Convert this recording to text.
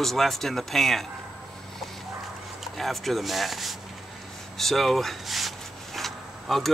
Was left in the pan after the mat. So I'll go.